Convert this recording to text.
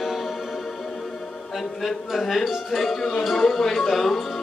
And let the hands take you the whole way down.